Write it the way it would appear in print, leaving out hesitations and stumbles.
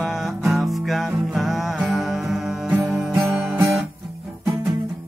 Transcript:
Maafkanlah.